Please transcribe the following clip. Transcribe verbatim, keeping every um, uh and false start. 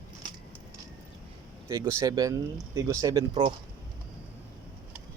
Tiggo seven, Tiggo seven Pro.